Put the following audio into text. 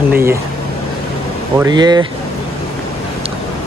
नहीं है। और ये।